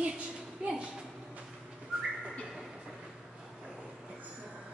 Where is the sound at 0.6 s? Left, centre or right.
Centre.